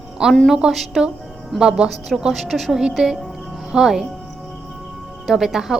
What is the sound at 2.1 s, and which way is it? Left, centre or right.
A woman's voice, centre.